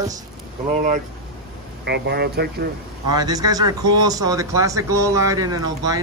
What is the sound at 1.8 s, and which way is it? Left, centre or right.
Speech, right.